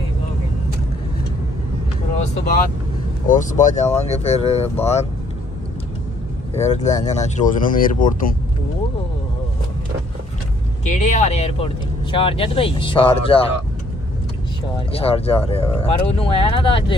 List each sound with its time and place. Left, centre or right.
3.3 s speech: left
6.5 s speech: centre
10.9 s speech: left
14.9 s speech: centre